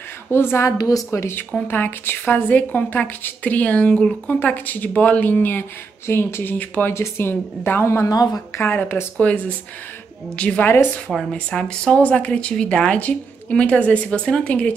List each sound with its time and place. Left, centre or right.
0.3 s a woman's voice: left
0.7 s a woman's voice: left
6.6 s a woman's voice: centre
6.9 s a woman's voice: left
8.1 s speech: left
8.5 s a woman's voice: left